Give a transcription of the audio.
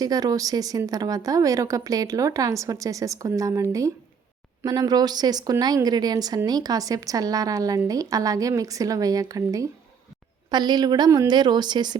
మంచిగా రోస్ట్ చేసిన తర్వాత వేరొక ప్లేట్లో ట్రాన్స్ఫర్ చేసేసుకుందామండి. మనం రోస్ట్ చేసుకున్న ఇంగ్రీడియంట్స్ అన్నీ కాసేపు చల్లారాలండి. అలాగే మిక్సీలో వేయకండి. పల్లీలు కూడా ముందే రోస్ట్ చేసి.